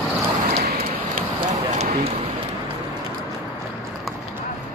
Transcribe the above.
ठीक।